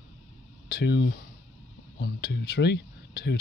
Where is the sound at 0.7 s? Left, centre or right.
Left.